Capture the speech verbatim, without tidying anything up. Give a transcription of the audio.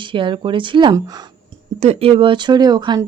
Share করেছিলাম। তো এবছরে ওখান।